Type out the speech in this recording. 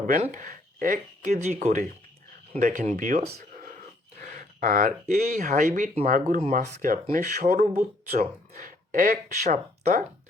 1 KG করে। দেখেন viewers, আর এই হাইব্রিড মাগুর মাছকে আপনি সর্বোচ্চ এক সপ্তাহ।